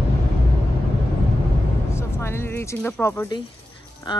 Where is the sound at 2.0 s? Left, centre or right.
Centre.